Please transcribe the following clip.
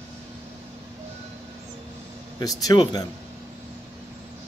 There's two of them.